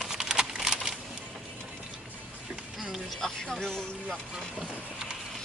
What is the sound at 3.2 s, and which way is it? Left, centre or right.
Speech, centre.